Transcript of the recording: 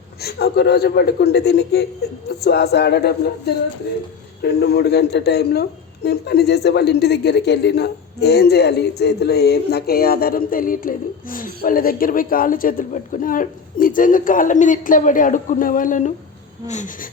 ఒకరోజు పడుకుంటే దీనికి శ్వాస ఆడటంలో అర్ధరాత్రి 2-3 గంటల టైంలో నేను పని చేసే వాళ్ళ ఇంటి దగ్గరికి వెళ్ళిన, ఏం చేయాలి, చేతిలో ఏం, నాకు ఏ ఆధారం తెలియట్లేదు. వాళ్ళ దగ్గర పోయి కాళ్ళు చేతులు పట్టుకుని నిజంగా కాళ్ళ మీద ఇట్లా పడి అడుక్కున్న వాళ్ళను.